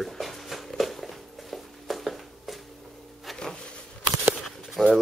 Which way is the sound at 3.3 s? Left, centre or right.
Centre.